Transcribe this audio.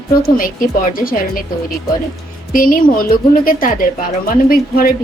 প্রথম একটি পর্যায় সারণী তৈরি করেন। তিনি মৌলগুলোকে তাদের পারমাণবিক ভরের